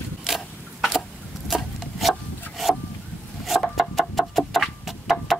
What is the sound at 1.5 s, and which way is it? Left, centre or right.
Wood, centre.